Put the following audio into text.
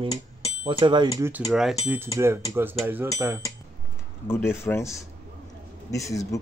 Whatever you do to the right, do it to the left, because there is no time. Good day, friends. This is Book.